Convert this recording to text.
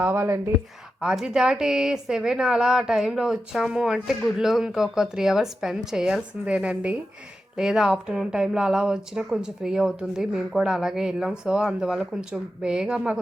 రావాలండి. అది దాటి 7 అలా టైంలో వచ్చాము అంటే గుడిలో ఇంకొక 3 అవర్స్ స్పెండ్ చేయాల్సిందేనండి. లేదా ఆఫ్టర్నూన్ టైంలో అలా వచ్చినా కొంచెం ఫ్రీ అవుతుంది. మేము కూడా అలాగే వెళ్ళాం. సో అందువల్ల కొంచెం బేగా మాకు.